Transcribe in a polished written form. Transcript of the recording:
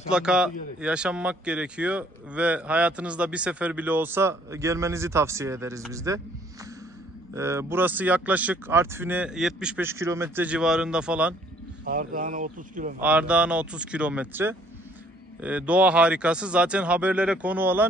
Mutlaka yaşanmak gerekiyor ve hayatınızda bir sefer bile olsa gelmenizi tavsiye ederiz biz de. Burası yaklaşık Artvin'e 75 kilometre civarında falan. Ardahan'a 30 kilometre. Ardahan'a 30 kilometre. Doğa harikası. Zaten haberlere konu olan.